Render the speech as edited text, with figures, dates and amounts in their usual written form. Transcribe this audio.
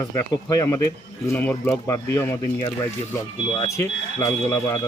ব্যাপক হয় আমাদের 2 নম্বর ব্লক বাদ দিয়েও আমাদের নিয়ার বাই যে ব্লকগুলো আছে, লালগোলা বা।